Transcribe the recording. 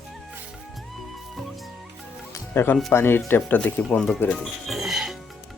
এখন পানির ট্যাপটা দেখি বন্ধ করে দিই।